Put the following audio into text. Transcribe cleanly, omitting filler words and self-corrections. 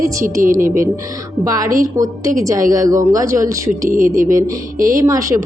ছিটিয়ে নেবেন। বাড়ির প্রত্যেক জায়গায় গঙ্গা জল ছিটিয়ে দেবেন। এই মাসে।